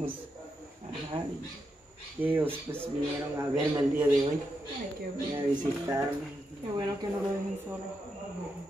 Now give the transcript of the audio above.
Ajá, y ellos pues vinieron a verme el día de hoy. Ay, qué bueno. A visitarme. Qué bueno que no lo dejen solo.